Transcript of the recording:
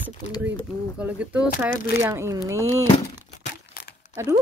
10.000. Kalau gitu saya beli yang ini. Aduh.